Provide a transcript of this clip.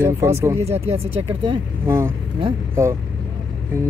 Fast के लिए जाती है, ऐसे चेक करते हैं। हाँ। हाँ।